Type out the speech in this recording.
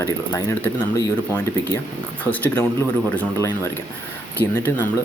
കാര്യമുള്ളൂ. ലൈൻ എടുത്തിട്ട് നമ്മൾ ഈ ഒരു പോയിന്റ് പിക്ക് ചെയ്യുക. ഫസ്റ്റ് ഗ്രൗണ്ടിൽ ഒരു ഹൊറിസോണ്ടൽ ലൈൻ വരയ്ക്കാം. ഓക്കെ, എന്നിട്ട് നമ്മൾ